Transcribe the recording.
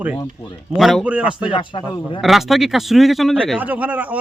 মানে মোহনপুরে রাস্তায় যাচ্ছে। রাস্তার কি কাজ শুরু হয়ে গেছে অন্য জায়গায়? কাজ ওখানে।